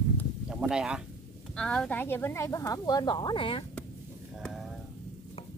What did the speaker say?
Trồng bên đây hả? Ờ, tại vì bên đây bữa hổm quên bỏ nè. À.